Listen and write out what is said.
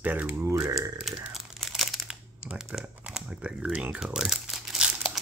Better ruler. I like that. I like that green color.